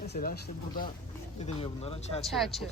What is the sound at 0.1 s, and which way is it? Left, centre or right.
Speech, left.